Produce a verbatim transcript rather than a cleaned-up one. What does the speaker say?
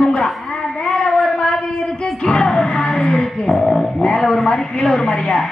தூங்குறான். மேல ஒரு மாதிரி இருக்கு, கீழே ஒரு மாதிரி இருக்கு. மேல ஒரு மாதிரி, கீழே ஒரு மாதிரியா?